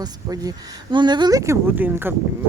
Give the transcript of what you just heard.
Господі. Ну, невеликим будинком.